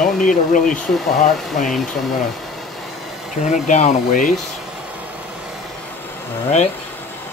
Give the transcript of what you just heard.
Don't need a really super hot flame, so I'm going to turn it down a ways. All right.